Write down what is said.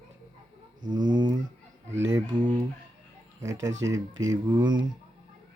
নুন, লেবু, এটা আছে বেগুন।